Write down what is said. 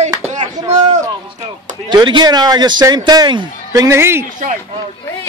Back him up. Do it again, Argus. Same thing. Bring the heat.